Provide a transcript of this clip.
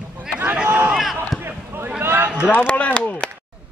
Brawo, Lechu!